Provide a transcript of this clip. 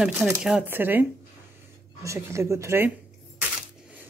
Bir tane kağıt sereyim. Bu şekilde götüreyim.